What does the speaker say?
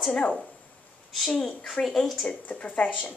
To know, she created the profession.